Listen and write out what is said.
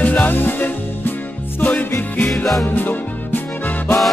Adelante, estoy vigilando.